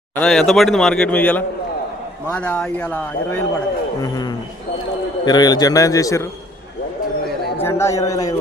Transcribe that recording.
అన్న, ఎంత పడింది మార్కెట్ మీకు ఇలా? మాదా ఇవాళ 20,000 పడింది. 20,000. జెండా ఏం చేశారు? జెండా 20,500.